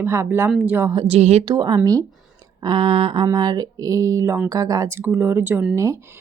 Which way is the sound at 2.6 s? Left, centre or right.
Right.